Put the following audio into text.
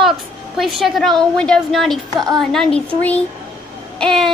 Please check it out on Windows 93. And